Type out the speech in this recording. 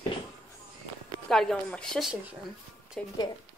Gotta go in my sister's room to get.